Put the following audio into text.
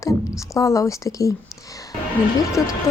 Склала ось такий набір тут.